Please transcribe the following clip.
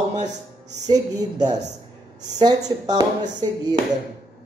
Palmas seguidas. 7 palmas seguidas.